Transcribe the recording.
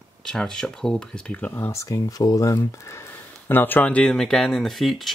charity shop haul because people are asking for them. And I'll try and do them again in the future.